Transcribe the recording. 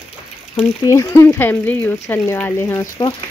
हम तीन family use करने वाले हैं उसको।